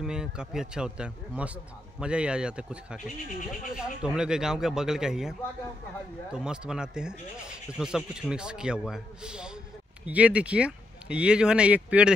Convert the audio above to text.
में काफ़ी अच्छा होता है, मस्त मज़ा ही आ जाता है कुछ खा के। तो हम लोग के गांव के बगल का ही है, तो मस्त बनाते हैं। इसमें सब कुछ मिक्स किया हुआ है। ये देखिए, ये जो है ना एक पेड़।